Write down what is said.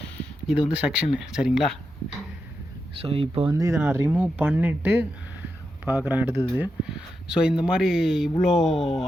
இது வந்து செக்ஷனு, சரிங்களா? ஸோ இப்போ வந்து இதை நான் ரிமூவ் பண்ணிவிட்டு பார்க்குறேன் அடுத்தது. ஸோ இந்த மாதிரி இவ்வளோ.